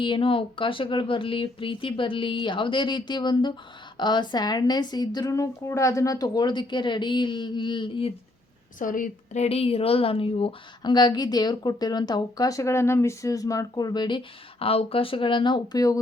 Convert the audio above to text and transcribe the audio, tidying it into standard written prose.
ಏನೋ ಅವಕಾಶಗಳು ಬರಲಿ, ಪ್ರೀತಿ ಬರಲಿ, ಯಾವುದೇ ರೀತಿ ಒಂದು ಸ್ಯಾಡ್ನೆಸ್ ಇದ್ರೂ ಕೂಡ ಅದನ್ನು ತೊಗೊಳೋದಕ್ಕೆ ರೆಡಿ ಇರೋಲ್ಲ ನೀವು. ಹಾಗಾಗಿ ದೇವ್ರು ಕೊಟ್ಟಿರುವಂಥ ಅವಕಾಶಗಳನ್ನು ಮಿಸ್ಯೂಸ್ ಮಾಡ್ಕೊಳ್ಬೇಡಿ. ಆ ಅವಕಾಶಗಳನ್ನು ಉಪಯೋಗ.